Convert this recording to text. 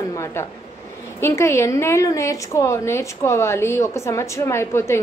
అనమాట. ఇంకా ఎన్నేళ్ళు నేర్చుకోవాలి, ఒక సంవత్సరం అయిపోతే.